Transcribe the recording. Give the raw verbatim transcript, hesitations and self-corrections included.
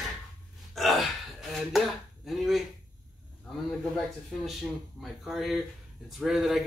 Uh, and yeah, anyway, I'm gonna go back to finishing my car here. It's rare that I get